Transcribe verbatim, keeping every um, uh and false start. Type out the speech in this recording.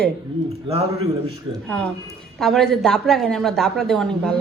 লাল রুটিগুলো বিশেষ করে। হ্যাঁ, তারপরে যে দাপড়া খাই না আমরা, দাপড়া দিয়ে অনেক ভালো।